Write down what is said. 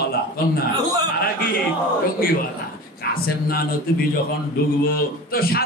কন্যা তারা কি টঙ্গিওয়ালা। কাসেম নানুতুবি যখন ঢুকবো তো।